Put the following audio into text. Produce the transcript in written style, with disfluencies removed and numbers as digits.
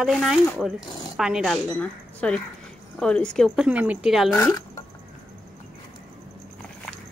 देना है और पानी डाल देना है, सॉरी, और इसके ऊपर मैं मिट्टी डालूंगी।